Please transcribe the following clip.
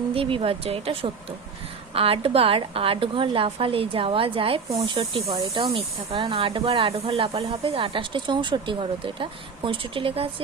দিয়ে বিভাজ্য, এটা সত্য। 8 বার 8 ঘর লাফালে যাওয়া যায় 65 ঘর, এটাও মিথ্যা, কারণ 8 বার 8 ঘর লাফালে হবে 8 8 64 ঘর হতো, এটা 65 লেখা আছে।